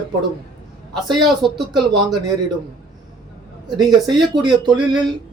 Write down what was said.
ஏற்படும். அசையா சொத்துக்கள் வாங்க நேரிடும். நீங்கள் செய்யக்கூடிய தொழிலில்